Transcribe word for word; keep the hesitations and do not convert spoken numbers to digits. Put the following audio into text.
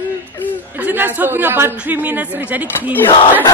It's you guys talking about creaminess, Rijadi cream.